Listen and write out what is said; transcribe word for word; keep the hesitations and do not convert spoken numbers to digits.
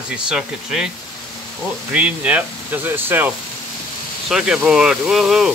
Circuitry. Oh, green, yep, does it itself. Circuit board, woohoo!